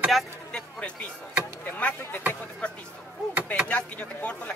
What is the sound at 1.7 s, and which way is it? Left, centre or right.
Speech, left.